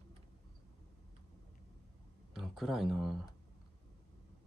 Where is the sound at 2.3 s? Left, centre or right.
Centre.